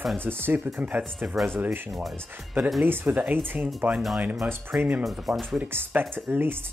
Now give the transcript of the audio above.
Phones are super competitive resolution-wise, but at least with the 18:9 most premium of the bunch, we'd expect at least